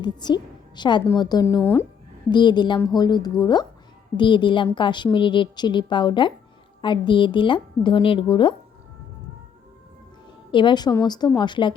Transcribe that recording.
দিচ্ছি স্বাদ মতো নুন, দিয়ে দিলাম হলুদ গুঁড়ো, দিয়ে দিলাম কাশ্মীরি red chilli powder আর দিয়ে দিলাম ধনের গুঁড়ো। এবার সমস্ত মশলাকে।